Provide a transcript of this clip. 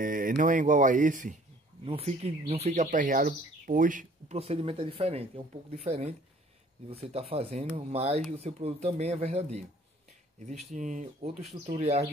Não é igual a esse, não fique aperreado, pois o procedimento é diferente, é um pouco diferente de você estar fazendo, mas o seu produto também é verdadeiro. Existem outros tutoriais.